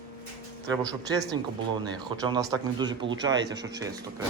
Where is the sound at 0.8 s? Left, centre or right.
Centre.